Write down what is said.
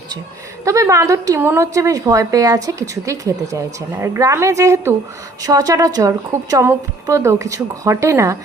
তবে বাঁদরটি মনে হচ্ছে বেশ ভয় পেয়ে আছে, কিছুতেই খেতে চাইছে না। আর গ্রামে যেহেতু সচরাচর খুব চমকপ্রদ কিছু ঘটে না,